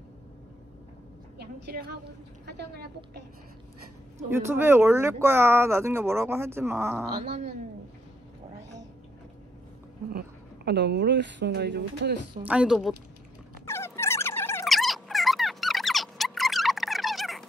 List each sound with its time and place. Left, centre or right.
1.4 s a woman's voice: right
4.3 s speech: centre
7.2 s speech: centre
10.1 s speech: right
12.4 s speech: centre
13.7 s a sound: centre